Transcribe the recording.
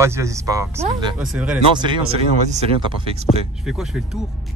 Vas-y, vas-y, c'est pas grave. Ouais, c'est vrai. Non, c'est rien, c'est rien, vas-y, c'est rien, t'as pas fait exprès. Je fais quoi? Je fais le tour?